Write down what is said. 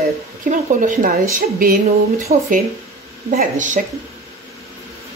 كيما نقولوا حنا شابين ومتحوفين بهذا الشكل.